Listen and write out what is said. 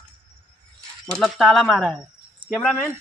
मतलब ताला मारा है। कैमरामैन।